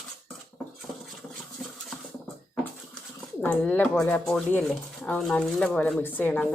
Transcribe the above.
നല്ല പോലെ ആ പൊടിയല്ലേ, അത് നല്ല പോലെ മിക്സ് ചെയ്യണം.